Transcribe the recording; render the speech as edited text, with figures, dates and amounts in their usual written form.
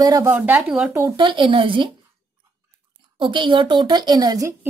About that, your total energy, okay, your total energy.